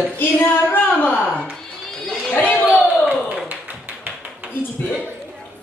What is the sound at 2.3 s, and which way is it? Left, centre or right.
Chatter, left.